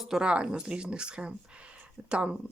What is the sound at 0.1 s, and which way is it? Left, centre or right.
Speech, centre.